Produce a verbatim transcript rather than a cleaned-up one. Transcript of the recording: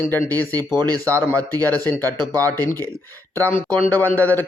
Washington DC போலீசார் மத்திய அரசின் கட்டுப்பாட்டின் கீழ் ட்ரம்ப் கொண்டு வந்ததற்கு.